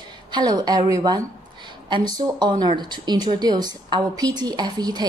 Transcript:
Hello everyone, I'm so honored to introduce our PTFET